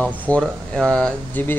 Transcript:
4 GB.